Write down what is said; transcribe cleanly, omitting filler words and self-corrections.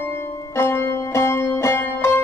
(no speech)